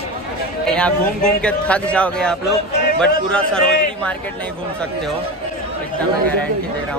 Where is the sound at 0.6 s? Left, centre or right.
Centre.